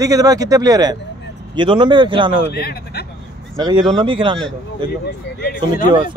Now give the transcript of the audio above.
ठीक है भाई, कितने प्लेयर हैं? ये दोनों भी खिलाने हो? मैं ये दोनों भी खिलाने तो देख लो, सुमित जी और।